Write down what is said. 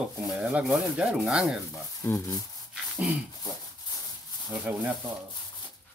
Como ya en la gloria, él ya era un ángel, va. Pues, los reunió a todos.